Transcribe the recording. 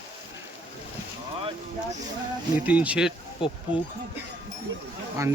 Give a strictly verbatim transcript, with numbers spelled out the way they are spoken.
Nitin Sheth, Pappu. आणि.